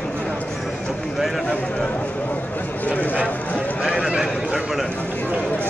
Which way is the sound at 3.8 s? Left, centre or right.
Centre.